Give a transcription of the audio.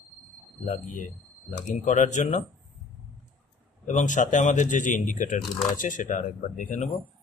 লাগিয়ে plug in করার জন্য। এবং সাথে আমাদের যে যে ইন্ডিকেটরগুলো আছে সেটা আরেকবার দেখে নেব।